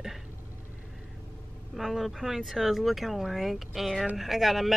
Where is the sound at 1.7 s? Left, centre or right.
Centre.